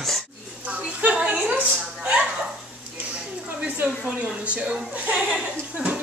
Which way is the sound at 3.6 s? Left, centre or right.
Right.